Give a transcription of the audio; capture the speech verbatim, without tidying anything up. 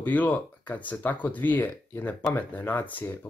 Bilo kad se tako dvije jedne pametne nacije.